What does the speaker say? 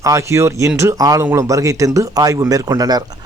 ஆகியோர் இன்று ஆலங்குளம் வருகை தந்து ஆய்வு மேற்கொண்டனர்.